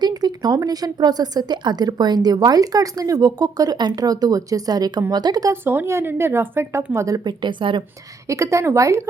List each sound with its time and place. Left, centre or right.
0.0 s a woman's voice: right
5.6 s speech: right
6.9 s speech: right
7.3 s a woman's voice: right
8.3 s speech: right